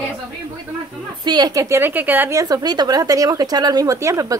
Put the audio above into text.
Sofrí un poquito más el tomate. Sí, es que tiene que quedar bien sofrito, por eso teníamos que echarlo al mismo tiempo, porque